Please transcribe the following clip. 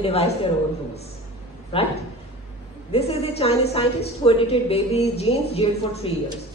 Devise their own rules, right? This is the Chinese scientist who edited baby genes, jailed for 3 years.